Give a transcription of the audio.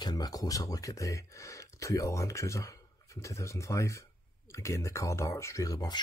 Kind of a closer look at the Toyota Landcruiser from 2005. Again, the card art's really worth